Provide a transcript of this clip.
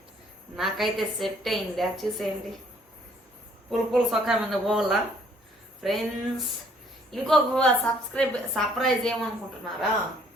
నాకైతే సెట్ అయింది. చూసేయండి, పుల్ల పుల్ల సొక్కా మీద పోవాలా ఫ్రెండ్స్. ఇంకొక సర్ప్రైజ్ ఏమనుకుంటున్నారా?